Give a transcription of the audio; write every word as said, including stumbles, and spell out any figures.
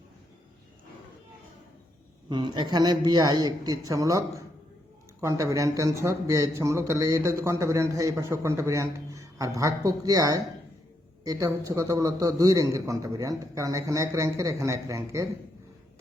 হুম, এখানে বিআই একটি ইচ্ছামূলক কন্ট্রাভেরিয়েন্ট টেন্সর, বিআই ইচ্ছামূলক। তাহলে এটা যদি কন্ট্রাভেরিয়েন্ট হয়, এই পাশেও কন্ট্রাভেরিয়েন্ট। আর ভাগ প্রক্রিয়ায় এটা হচ্ছে কত বলতো? দুই র্যাঙ্কের কন্ট্রাভেরিয়েন্ট, কারণ এখানে এক র্যাঙ্কের, এখানে এক র্যাঙ্কের।